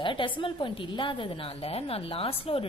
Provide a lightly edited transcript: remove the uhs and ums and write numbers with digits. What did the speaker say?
decimal point இல்லாததுனால நான் லாஸ்ட்ல ஒரு